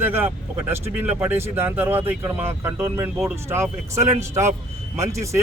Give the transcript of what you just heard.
ఒక డస్ట్బిన్లో పడేసి దాని తర్వాత ఇక్కడ మా cantonment board staff, excellent staff, మంచి సేవ.